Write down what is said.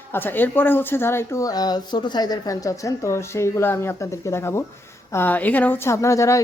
আচ্ছা, এরপরে হচ্ছে যারা একটু ছোটো সাইজের ফ্যান চাচ্ছেন, তো সেইগুলো আমি আপনাদেরকে দেখাবো। এখানে হচ্ছে আপনারা যারা